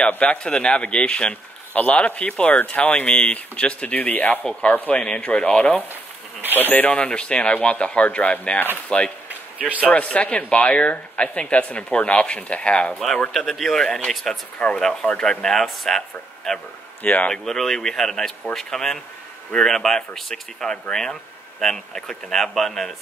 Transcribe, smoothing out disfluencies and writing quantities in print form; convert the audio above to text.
Yeah, back to the navigation. A lot of people are telling me just to do the Apple CarPlay and Android Auto, but they don't understand I want the hard drive nav. Like, for a second buyer, I think that's an important option to have. When I worked at the dealer, any expensive car without hard drive nav sat forever. Yeah. Like literally, we had a nice Porsche come in. We were gonna buy it for 65 grand. Then I clicked the nav button and it